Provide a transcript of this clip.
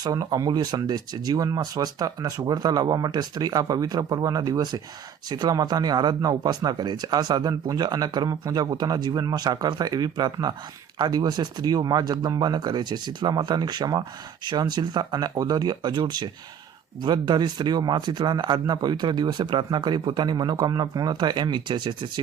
ઉત્સવનો અમૂલ્ય સંદેશ છે. જીવનમાં સ્વચ્છતા અને સુઘડતા લાવવા માટે સ્ત્રી આ પવિત્ર પર્વના દિવસે શીતળા માતાની આરાધના, ઉપાસના કરે છે. આ સાધન પૂજા અને કર્મ પૂજા પોતાના જીવનમાં સાકાર થાય એવી પ્રાર્થના આ દિવસે સ્ત્રીઓ મા જગદંબાને કરે છે. શીતળા માતાની ક્ષમા, સહનશીલતા અને ઔદાર્ય અજોડ છે. વ્રતધારી સ્ત્રીઓ મા શીતળાને આજના પવિત્ર દિવસે પ્રાર્થના કરી પોતાની મનોકામના પૂર્ણ થાય એમ ઈચ્છે છે.